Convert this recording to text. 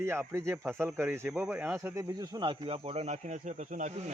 આપણી જે ફસલ કરી છે, બરાબર, એના સાથે બીજું શું નાખ્યું? આ પ્રોડક્ટ નાખીને છે, કશું નાખ્યું?